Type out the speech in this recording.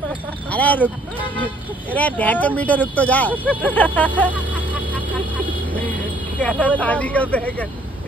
अरे रुक, अरे बहन मीटर रुक तो जा। थाली का बैग।